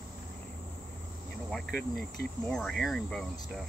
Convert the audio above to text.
You know, why couldn't you keep more herringbone stuff?